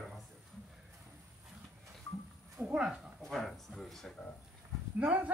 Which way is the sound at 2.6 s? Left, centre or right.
Right.